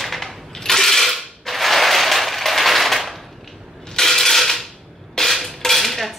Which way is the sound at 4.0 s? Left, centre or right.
Centre.